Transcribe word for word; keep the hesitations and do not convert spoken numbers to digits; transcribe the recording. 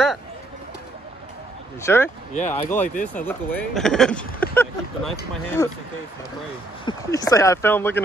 You sure? Yeah, I go like this, I look away, and I keep the knife in my hand just in case, and I pray. You say I filmed looking.